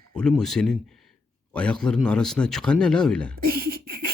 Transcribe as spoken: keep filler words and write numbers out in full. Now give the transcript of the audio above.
Oğlum o senin ayaklarının arasına çıkan ne la öyle?